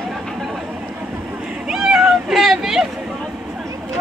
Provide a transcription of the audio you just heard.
Help, Heavy.